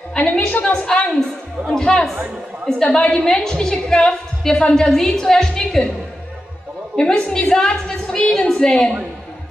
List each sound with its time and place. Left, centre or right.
0.1 s a sound: left
0.5 s a woman's voice: centre
7.0 s a woman's voice: centre